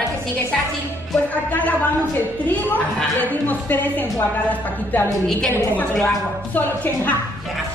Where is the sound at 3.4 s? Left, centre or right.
Left.